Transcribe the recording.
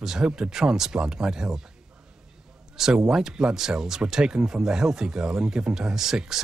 Was hoped a transplant might help. So white blood cells were taken from the healthy girl and given to her sick.